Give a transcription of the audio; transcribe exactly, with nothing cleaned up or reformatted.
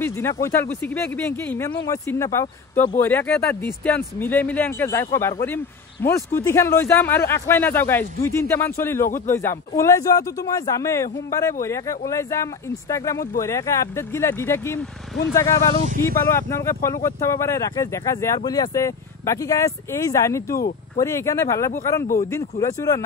পিছদিনা কৈঠালকুছি, কিবা কিবি এনেকৈ ইমানো মই চিনি নাপাওঁ। তো বঢ়িয়াকৈ এটা ডিষ্টেঞ্চ মিলাই মিলাই এনেকৈ যাই কভাৰ কৰিম। মোৰ স্কুটিখন লৈ যাম আৰু আকলাই নাযাওঁ গাইজ, দুই তিনিটামান চলি লগত লৈ যাম। ওলাই যোৱাটোতো মই যামেই, সোমবাৰে বঢ়িয়াকৈ ওলাই যাম। ইনষ্টাগ্ৰামত বঢ়িয়াকৈ আপডেটগিলা দি থাকিম, কোন জেগা পালোঁ কি পালোঁ আপোনালোকে ফ'ল' কৰি থ'ব পাৰে, ৰাকেশ ডেকা জেয়াৰ বুলি আছে। বাকী গাইজ, এই জাৰ্ণিটো কৰি এইকাৰণে ভাল লাগিব, কাৰণ বহুত দিন ঘূৰা চুৰা।